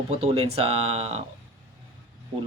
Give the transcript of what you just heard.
Puputulin sa ulo.